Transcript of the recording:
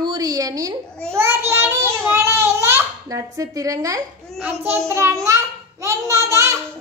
சூரியனின் நட்சத்திரங்கள். நட்சத்திரங்கள் வெண்ணது.